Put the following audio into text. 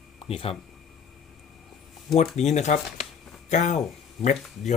นี่ครับ งวดนี้นะครับ 9 เม็ดเดียว